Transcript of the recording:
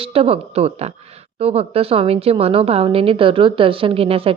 भक्त होता. तो भक्त स्वामींचे मनोभावनेने दररोज दर्शन घेण्यासाठी.